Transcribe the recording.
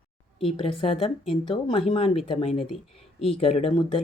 ఈ ప్రసాదం ఎంతో మహిమాన్వితమైనది. ఈ గరుడ ముద్దలు.